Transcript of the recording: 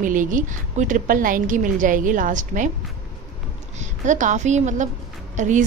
मिलेगी, कोई 999 की मिल जाएगी लास्ट में। मतलब काफ़ी मतलब।